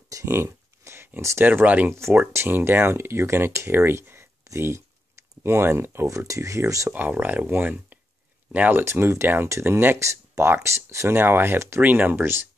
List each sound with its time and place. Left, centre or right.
0.2 s a sound: right
1.4 s speech: right
1.9 s speech: right
6.0 s speech: right
6.9 s speech: right
8.8 s speech: right
9.9 s speech: right